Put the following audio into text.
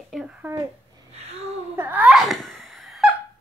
It hurt.